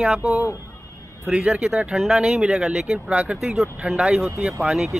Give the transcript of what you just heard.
आपको फ्रीजर की तरह ठंडा नहीं मिलेगा, लेकिन प्राकृतिक जो ठंडाई होती है पानी की।